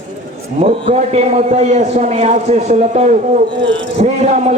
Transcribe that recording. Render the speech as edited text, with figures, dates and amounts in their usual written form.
ముక్కోటి ముద్దయ్య స్వామి ఆశీస్సులతో శ్రీరాములు.